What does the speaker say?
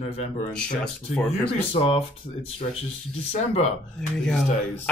November, and thanks to Just before Christmas. Ubisoft, it stretches to December these There you go. days.